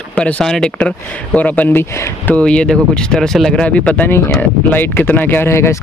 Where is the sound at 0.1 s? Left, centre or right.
Centre.